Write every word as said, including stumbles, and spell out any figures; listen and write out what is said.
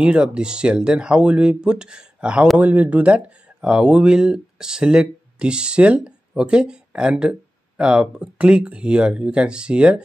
Of this cell. Then how will we put, uh, how will we do that? Uh, we will select this cell, okay, and uh, click here. You can see here.